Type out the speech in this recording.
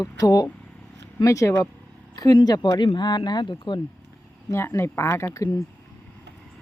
โถ ไม่ใช่ว่า ขึ้นเฉพาะริมหาดนะคะทุกคน เนี่ยในป่าก็ขึ้น